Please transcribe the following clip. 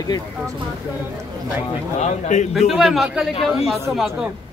पिंटू भाई मार्कर लेके आओ, मार्कर मार्कर।